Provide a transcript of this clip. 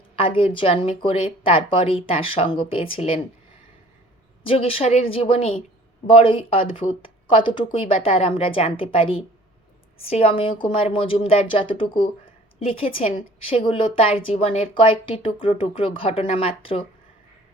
আগের জন্মে করে তারপরেই তাঁর সঙ্গ পেয়েছিলেন। যোগেশ্বরের জীবনী বড়ই অদ্ভুত, কতটুকুই বা তার আমরা জানতে পারি। শ্রী অমিয় কুমার মজুমদার যতটুকু লিখেছেন সেগুলো তার জীবনের কয়েকটি টুকরো টুকরো ঘটনা মাত্র।